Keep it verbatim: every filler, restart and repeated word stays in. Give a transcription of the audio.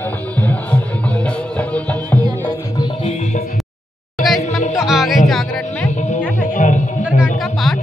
Guys हम तो आ गए जागरण में। क्या था ये? सुंदरकांड का पाठ।